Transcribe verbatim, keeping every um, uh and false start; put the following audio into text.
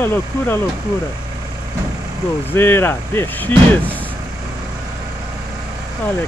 Loucura, loucura. Golzeira B X. Olha.